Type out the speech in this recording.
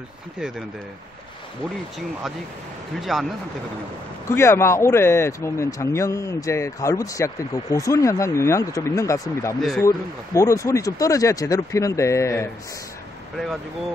상태여야 되는데 몰이 지금 아직 들지 않는 상태거든요. 그게 아마 올해 지금 보면 작년 이제 가을부터 시작된 그 고수온 현상 영향도 좀 있는 것 같습니다. 아무래도 네, 그런 것 같아요. 몰은 수온이 좀 떨어져야 제대로 피는데. 네. 그래가지고.